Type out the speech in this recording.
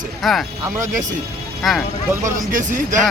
হ্যাঁ। আমরা গেছি। হ্যাঁ। 10-12 জন গেছি।